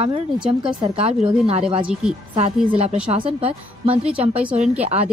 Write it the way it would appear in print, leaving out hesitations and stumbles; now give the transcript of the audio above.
ग्रामीणों ने जमकर सरकार विरोधी नारेबाजी की। साथ ही जिला प्रशासन पर मंत्री चंपई सोरेन के आदेश।